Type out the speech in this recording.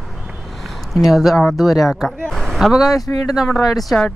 ഇനി അതുവരെ ആക്കാം. അപ്പോൾ ഗായ്സ് വീണ്ടും നമ്മുടെ റൈഡ് സ്റ്റാർട്ട്.